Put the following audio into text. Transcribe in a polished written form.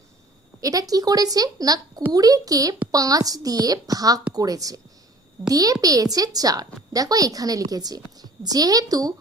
এটা কি করেছে না 20কে 5 দিয়ে ভাগ করেছে, দিয়ে পেয়েছে 4। দেখো এখানে লিখেছে, যেহেতু